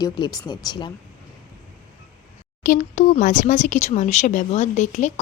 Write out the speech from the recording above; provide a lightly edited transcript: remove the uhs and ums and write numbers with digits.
Clips নিচ্ছিলাম। কিন্তু মাঝে মাঝে কিছু মানুষের ব্যবহার দেখলে।